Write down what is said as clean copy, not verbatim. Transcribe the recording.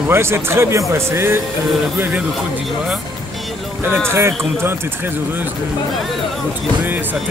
Ouais, c'est très bien passé. D'où elle vient de Côte d'Ivoire. Elle est très contente et très heureuse de retrouver sa terre.